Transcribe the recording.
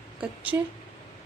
कच्चे।